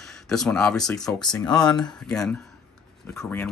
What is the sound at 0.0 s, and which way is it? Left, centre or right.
Speech, centre.